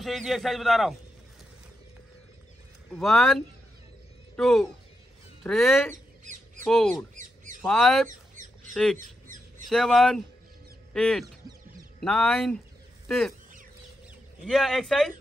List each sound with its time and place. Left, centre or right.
0.0 s a man's voice: centre
2.9 s a man's voice: centre
8.1 s squawk: right
9.7 s a man's voice: centre
14.4 s a man's voice: centre